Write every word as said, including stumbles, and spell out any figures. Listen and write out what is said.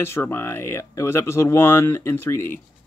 For my, it was episode one in three D.